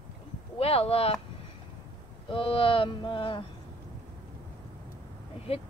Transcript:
Well, I hit